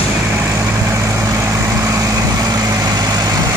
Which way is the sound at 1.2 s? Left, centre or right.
Right.